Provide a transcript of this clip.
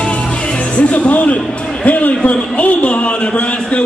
His opponent, hailing from Omaha, Nebraska,